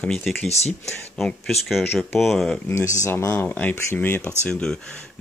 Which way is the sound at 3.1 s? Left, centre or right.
Left.